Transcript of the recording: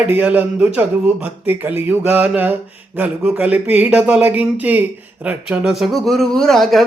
గడియలందు చదువు భక్తి కలియుగాన గలుగు కలిపీడ తొలగించి రక్షణ సగు గురువు.